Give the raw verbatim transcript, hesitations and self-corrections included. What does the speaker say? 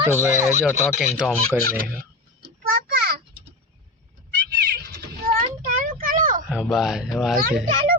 તો ભાઈ જો ટોકિંગ ટોમ કરી નાખ્યો. પપ્પા, ફોન ચાલુ કરો. હા, બસ હવે હાલતી. ચાલુ.